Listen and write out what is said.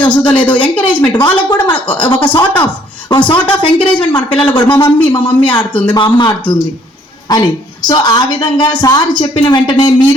వస్తుందో లేదో ఎంకరేజ్మెంట్ వాళ్ళకు కూడా ఒక sort of encouragement మన పిల్లలు కూడా, మా మమ్మీ ఆడుతుంది, మా అమ్మ ఆడుతుంది అని. సో ఆ విధంగా సార్ చెప్పిన వెంటనే మీరు.